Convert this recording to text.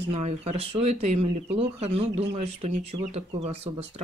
Знаю, хорошо это им или плохо, но думаю, что ничего такого особо страшного.